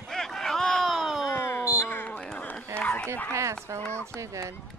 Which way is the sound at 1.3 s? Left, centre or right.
Left.